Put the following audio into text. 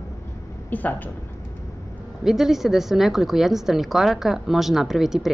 I sačuvano. Videli ste da se u nekoliko jednostavnih koraka može napraviti.